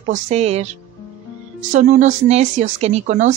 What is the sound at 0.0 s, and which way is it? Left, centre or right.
A woman's voice, centre.